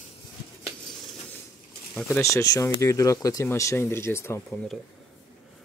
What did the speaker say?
Arkadaşlar şu an videoyu duraklatayım, aşağı indireceğiz tamponları.